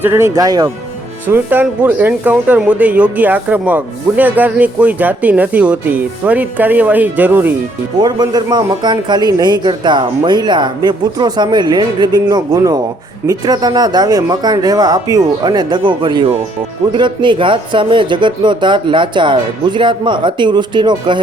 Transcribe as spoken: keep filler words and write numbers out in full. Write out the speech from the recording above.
ચટણી ગાયબ. સુલતાનપુર એન્કાઉન્ટર મુદ્દે યોગી આક્રમક, ગુનેગારની કોઈ જાતિ નથી હોતી, ત્વરિત કાર્યવાહી જરૂરી. પોરબંદરમાં મકાન ખાલી નહીં કરતા મહિલા, બે પુત્રો સામે લેન્ડ ગ્રેબિંગનો ગુનો. મિત્રતાના દાવે મકાન રહેવા આપ્યું અને દગો કર્યો. કુદરતની ઘાત સામે જગતનો તાત લાચાર, ગુજરાતમાં અતિવૃષ્ટિનો કહેર.